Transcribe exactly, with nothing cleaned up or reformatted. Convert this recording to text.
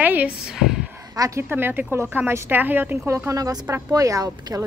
É isso. Aqui também eu tenho que colocar mais terra e eu tenho que colocar um negócio pra apoiar, ó, porque ela